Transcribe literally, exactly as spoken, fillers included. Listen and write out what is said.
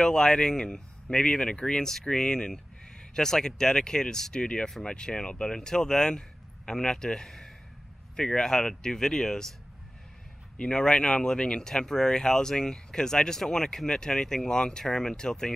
Lighting and maybe even a green screen and just like a dedicated studio for my channel. But until then, I'm gonna have to figure out how to do videos. You know, right now I'm living in temporary housing because I just don't want to commit to anything long term until things